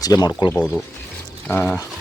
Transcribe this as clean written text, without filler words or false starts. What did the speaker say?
ಹೆಚ್ಚಿಗೆ ಮಾಡ್ಕೊಳ್ಬೋದು.